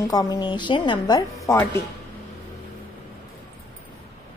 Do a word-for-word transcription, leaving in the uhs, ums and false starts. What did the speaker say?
Combination number forty.